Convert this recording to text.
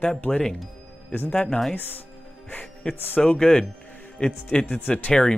That blitting, isn't that nice? It's so good. It's a Terry